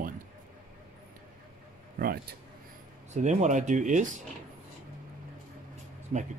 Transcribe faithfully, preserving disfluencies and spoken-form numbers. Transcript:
One. Right. So then what I do is make a